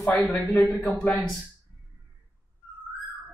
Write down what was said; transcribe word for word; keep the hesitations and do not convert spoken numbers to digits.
File regulatory compliance.